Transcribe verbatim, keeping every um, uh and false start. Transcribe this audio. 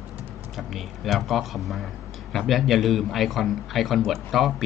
แบบนี้แล้วก็คอมมานะครับอย่าลืม icon i convert ก็เปลี่ยน